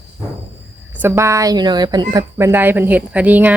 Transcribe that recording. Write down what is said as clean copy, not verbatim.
สบายพี่น้องเอ้ยเพิ่นบันไดเพิ่นเฮ็ดพอดีงาม